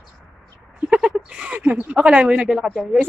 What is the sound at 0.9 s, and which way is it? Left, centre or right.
A woman's voice, centre.